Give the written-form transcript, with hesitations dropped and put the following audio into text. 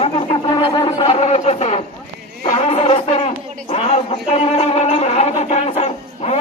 ఊపిరితిత్తులు ప్రాబ్లం వచ్చేస్తుంది, క్యాన్సర్ వస్తుంది. గుట్కా తినడం వల్ల నాలుక క్యాన్సర్.